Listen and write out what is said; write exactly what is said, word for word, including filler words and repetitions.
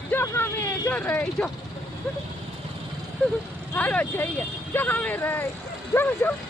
જો સામે જો રહી, જો. હાલો જઈએ. જો સામે રહી, જો જો.